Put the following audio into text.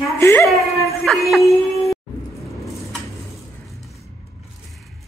Happy anniversary.